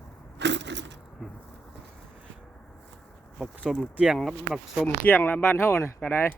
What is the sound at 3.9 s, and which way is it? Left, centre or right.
Speech, centre.